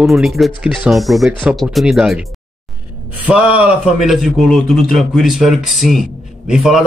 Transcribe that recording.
No link da descrição, aproveite essa oportunidade. Fala, família Tricolor, tudo tranquilo? Espero que sim. Vem falar.